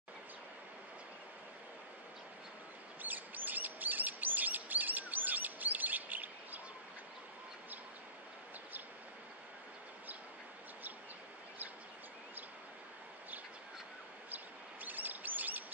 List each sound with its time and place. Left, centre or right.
3.0 s chirp: right
14.3 s chirp: right